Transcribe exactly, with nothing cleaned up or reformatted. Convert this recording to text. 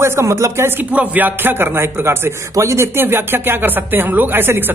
इसका मतलब क्या है, इसकी पूरा व्याख्या करना है एक प्रकार से। तो आइए देखते हैं व्याख्या क्या कर सकते हैं हम लोग। ऐसे लिख सकते।